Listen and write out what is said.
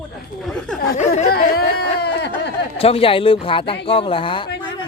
ช่องใหญ่ลืมขาตั้งกล้องเหรอฮะ